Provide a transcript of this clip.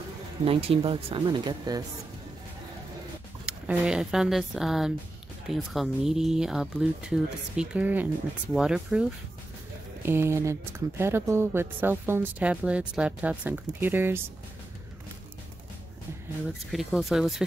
19 bucks. I'm gonna get this. Alright, I found this, I think it's called Meaty Bluetooth speaker, and it's waterproof. And it's compatible with cell phones, tablets, laptops, and computers. It looks pretty cool. So it was